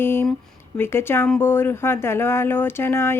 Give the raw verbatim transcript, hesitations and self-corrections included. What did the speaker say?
వికచాంబోరుహదళాలోచనాయ.